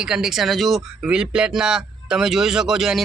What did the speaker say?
Condition હજુ wheel પ્લેટના તમે જોઈ શકો છો એની.